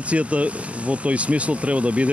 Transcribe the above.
Во тој смисол треба да биде.